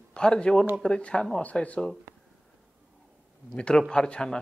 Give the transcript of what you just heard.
फार जेवण वगैरे छान असायचं, मित्र फार छान.